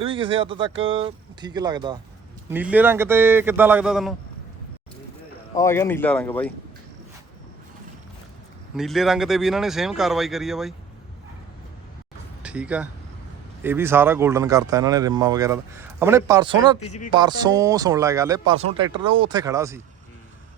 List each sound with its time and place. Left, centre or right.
0.0 s speech: centre
5.5 s speech: centre
8.7 s speech: centre
12.4 s speech: centre